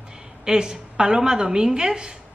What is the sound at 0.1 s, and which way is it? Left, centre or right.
A woman's voice, centre.